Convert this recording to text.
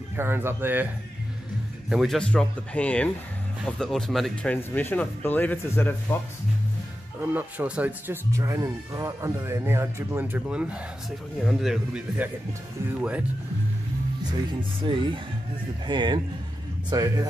Karen's up there, and we just dropped the pan of the automatic transmission. I believe it's a ZF box. I'm not sure, so it's just draining right under there now, dribbling, dribbling. See if I can get under there a little bit without getting too wet. So you can see, there's the pan. So it